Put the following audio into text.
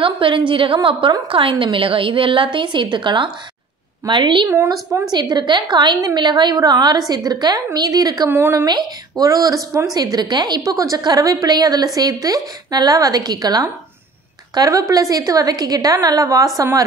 பெருஞ்சீரகம், அப்புறம் காய்ந்த மிளகாய், இது எல்லாத்தையும் சேர்த்துக்கலாம். மல்லி 3 ஸ்பூன் சேர்த்துருக்கேன். காய்ந்த மிளகாய் ஒரு 6 சேர்த்துருக்கேன். மீதி இருக்க 3மே ஒரு ஒரு ஸ்பூன் சேர்த்துருக்கேன். இப்போ கொஞ்சம் கருவேப்பிலையும் அதில் சேர்த்து நல்லா வதக்கிக்கலாம். கருவேப்பிலை சேர்த்து வதக்கிக்கிட்டால் நல்லா வாசமாக